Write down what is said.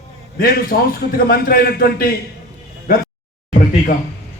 నేను సాంస్కృతిక మంత్రి అయినటువంటి ప్రతీక.